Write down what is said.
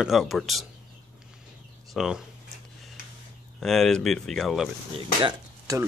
Upwards. So that is beautiful. You gotta love it. You got to